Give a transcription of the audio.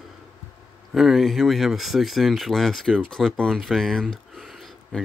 Alright, here we have a 6-inch Lasko clip-on fan. I